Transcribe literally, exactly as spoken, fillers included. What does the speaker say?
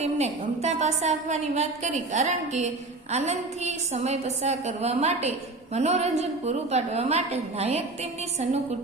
તેમને ગમતા પાસા આપવાની વાત કરી, કારણ કે આનંદથી સમય પસાર કરવા માટે, મનોરંજન પૂરું પાડવા માટે નાયક તેમની સન્નુકૂળતા.